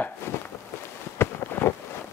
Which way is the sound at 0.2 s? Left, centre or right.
Left.